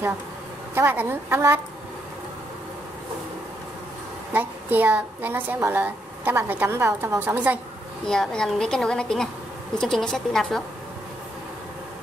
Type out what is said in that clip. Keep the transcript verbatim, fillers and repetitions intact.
Các bạn ấn upload. Đây thì uh, đây nó sẽ bảo là các bạn phải cắm vào trong vòng sáu mươi giây. Thì uh, bây giờ mình mới kết nối với máy tính này thì chương trình nó sẽ tự nạp xuống.